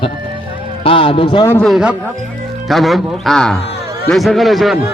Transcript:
1 2 3 4ครับ ครับผม เรียนเชิญก็เลยเชิญ